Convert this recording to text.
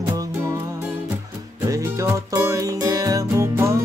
Hương hoa, để cho tôi nghe một thoáng.